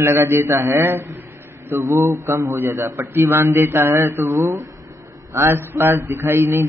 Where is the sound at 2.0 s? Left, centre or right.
Right.